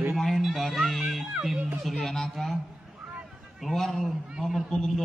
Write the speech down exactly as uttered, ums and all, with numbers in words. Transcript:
Pemain dari tim Suryanaka keluar nomor punggung.